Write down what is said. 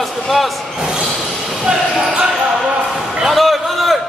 Good pass。翻去，翻去。